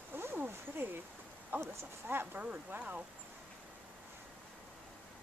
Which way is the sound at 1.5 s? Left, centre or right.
Right.